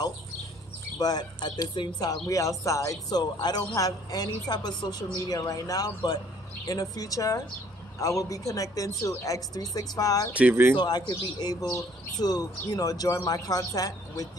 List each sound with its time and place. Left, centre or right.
0.9 s speech: left
2.2 s speech: left
5.3 s speech: left
10.5 s speech: right
10.8 s speech: left